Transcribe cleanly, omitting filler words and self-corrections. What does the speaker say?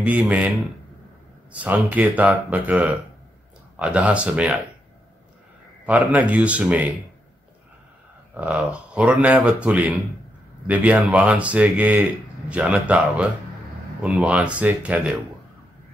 පිඹීමෙන් සංකේතාත්මක අදහස මෙයයි. පරණ ගිවිසුමේ හොරනෑව තුලින් දෙවියන් වහන්සේගේ ජනතාව උන්වහන්සේ කැඳෙව්වා.